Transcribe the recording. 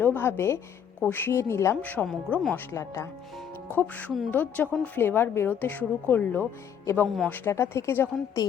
ভালোভাবে কষিয়ে নিলাম সমগ্র মশলাটা। খুব সুন্দর যখন ফ্লেভার বেরোতে শুরু করলো এবং মশলাটা থেকে যখন তেল